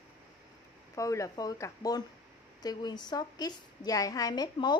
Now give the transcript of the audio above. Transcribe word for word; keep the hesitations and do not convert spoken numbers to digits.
Phôi là phôi carbon Twin Soft Kiss, dài hai mét mốt.